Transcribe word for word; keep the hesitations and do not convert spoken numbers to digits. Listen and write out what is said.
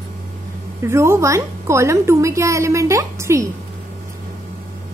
Row one column two में क्या element है? थ्री।